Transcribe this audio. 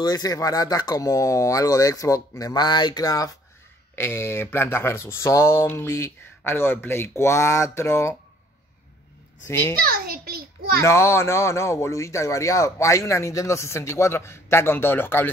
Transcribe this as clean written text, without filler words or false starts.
Boludeces baratas como algo de Xbox, de Minecraft, Plantas vs Zombie, algo de Play 4. ¿Sí? Todo es de Play 4. No, no, no, boludita y variado. Hay una Nintendo 64, está con todos los cables.